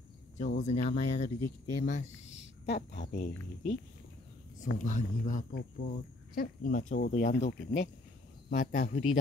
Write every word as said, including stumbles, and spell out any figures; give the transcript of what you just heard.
上手に雨宿りできてました。食べり。そばにはポポちゃん。今ちょうどやんどうけんね。また降り。